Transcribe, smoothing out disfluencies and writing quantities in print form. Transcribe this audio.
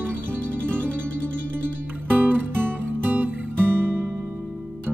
(no speech)